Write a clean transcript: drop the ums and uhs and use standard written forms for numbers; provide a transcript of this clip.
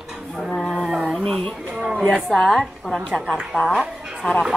Nah, ini biasa orang Jakarta sarapan.